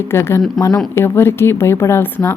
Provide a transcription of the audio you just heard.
గగన్, మనం ఎవ్వరికీ భయపడాల్సిన